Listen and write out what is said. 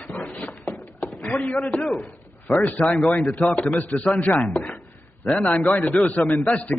What are you going to do? First, I'm going to talk to Mr. Sunshine. Then I'm going to do some investigating.